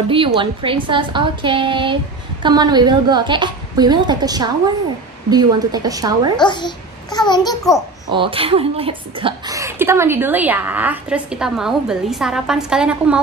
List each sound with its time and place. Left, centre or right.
0.1 s a child's voice: centre
6.3 s a child's voice: centre
8.1 s speech: centre